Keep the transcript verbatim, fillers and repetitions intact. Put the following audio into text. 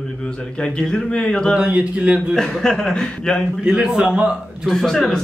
Böyle bir özellik. Yani gelir mi ya da Buradan yetkilileri duyuralım. Yani gelirse ama çok Düşünsene.